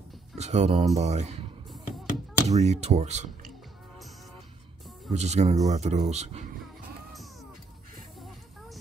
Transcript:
It's held on by 3 Torx. We're just gonna go after those.